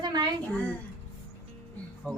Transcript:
ใช่ไหม